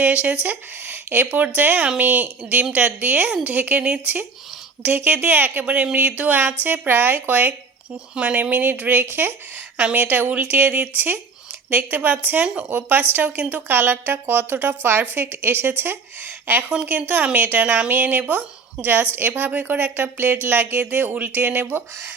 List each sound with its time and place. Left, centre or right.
0.0 s speech: right
6.5 s speech: right
8.1 s speech: right